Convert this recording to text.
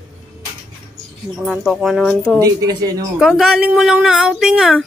Nakananto ko naman to. Hindi kasi ano. Kagaling mo lang ng outing ah.